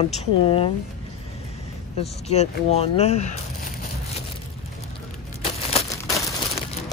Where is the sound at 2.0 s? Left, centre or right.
Left.